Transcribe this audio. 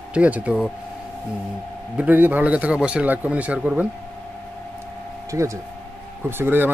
ঠিক আছে, তো ভিডিও যদি ভালো লেগে থাকে অবশ্যই like, comment, share করবেন। ঠিক আছে, খুব শীঘ্রই আমরা।